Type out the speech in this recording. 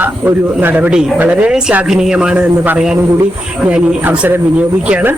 ഒരു നടപടി വളരെ ശ്ലാഘനീയമാണ് എന്ന് പറയാനും കൂടി ഞാൻ ഈ അവസരം വിനിയോഗിക്കുകയാണ്.